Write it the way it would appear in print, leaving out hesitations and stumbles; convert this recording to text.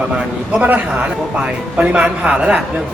ประมาณนี้ก็มาตรฐานทั่วไป ปริมาณผ่านแล้วแหละเรื่อง